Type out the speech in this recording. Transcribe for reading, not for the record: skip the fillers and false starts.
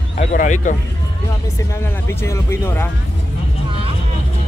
Algo rarito. Yo a veces me hablan la picha y yo lo puedo ignorar.